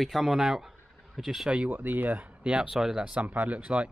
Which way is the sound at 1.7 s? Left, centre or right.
Right.